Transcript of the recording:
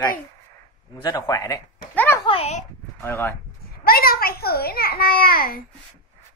Cũng rất là khỏe đấy. Rất là khỏe. Rồi rồi. Bây giờ phải thử cái nạn này à.